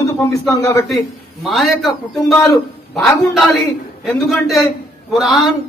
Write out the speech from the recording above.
పంపిస్తాం. కాబట్టి మా యొక్క కుటుంబాలు బాగుండాలి. ఎందుకంటే ఖురాన్.